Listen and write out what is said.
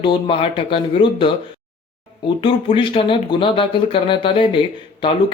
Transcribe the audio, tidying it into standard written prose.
दोन महाठकांविरुद्ध ओतूर पोलीस ठाण्यात गुन्हा दाखल करण्यात आल्याने तालुक्यात.